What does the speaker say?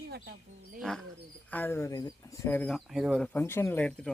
அது ஒரு இது. சரிதான். இது ஒரு ஃபங்க்ஷனில் எடுத்துகிட்டு.